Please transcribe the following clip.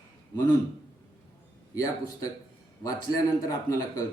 म्हणून या पुस्तक वाचल्यानंतर आपणाला कळतं.